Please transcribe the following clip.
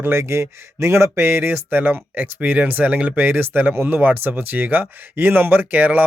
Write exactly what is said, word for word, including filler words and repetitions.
ലേക്ക് നിങ്ങളുടെ പേര്, സ്ഥലം, എക്സ്പീരിയൻസ് അല്ലെങ്കിൽ പേര്, സ്ഥലം ഒന്ന് വാട്സപ്പ് ചെയ്യുക. ഈ നമ്പർ കേരള.